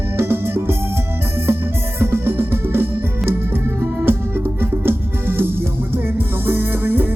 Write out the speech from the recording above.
เกี่ยวไม่เป็นน้องแม่ไม่เห็น